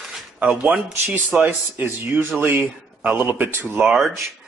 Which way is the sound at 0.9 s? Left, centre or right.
Right.